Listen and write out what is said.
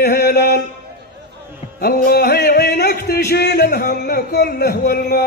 هلال. الله يعينك تشيل الهم كله والما.